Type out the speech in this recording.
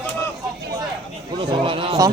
สอง